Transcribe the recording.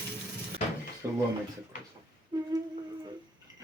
Все ломиться просто.